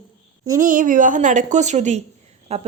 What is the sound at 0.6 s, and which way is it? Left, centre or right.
A woman's voice, right.